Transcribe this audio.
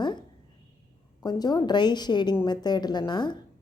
கொஞ்சம் try shading மெத்தடில் நான்.